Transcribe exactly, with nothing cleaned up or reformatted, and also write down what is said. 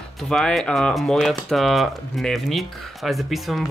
Това е а, моят а, дневник. Аз записвам.